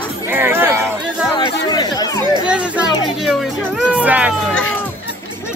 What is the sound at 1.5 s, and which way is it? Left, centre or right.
Chatter, centre.